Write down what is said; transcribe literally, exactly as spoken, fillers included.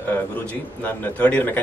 Guruji. ನಾನು third year mechanical.